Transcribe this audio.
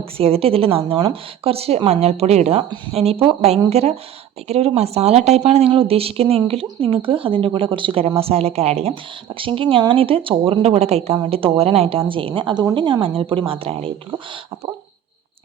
Mix ചെയ്തിട്ട് ഇതിൽ നല്ലോണം കുറച്ച് മഞ്ഞൾപ്പൊടി ഇടുക. ഇനിയിപ്പോൾ ഭയങ്കര ഭയങ്കര ഒരു മസാല ടൈപ്പാണ് നിങ്ങൾ ഉദ്ദേശിക്കുന്നതെങ്കിൽ നിങ്ങൾക്ക് അതിന്റെ കൂടെ കുറച്ച് ഗരം മസാലയൊക്കെ ആഡ് ചെയ്യാം. പക്ഷേങ്കിൽ ഞാനിത് ചോറിന്റെ കൂടെ കഴിക്കാൻ വേണ്ടി തോരനായിട്ടാണ് ചെയ്യുന്നത്. അതുകൊണ്ട് ഞാൻ മഞ്ഞൾപ്പൊടി മാത്രമേ ആഡ് ചെയ്തിട്ടുള്ളൂ. അപ്പോൾ.